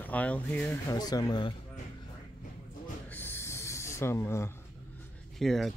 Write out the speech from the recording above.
Aisle here are some here at